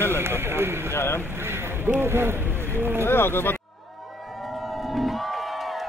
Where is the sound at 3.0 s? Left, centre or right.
Left.